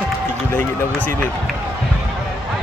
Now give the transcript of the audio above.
RM13.60 ni.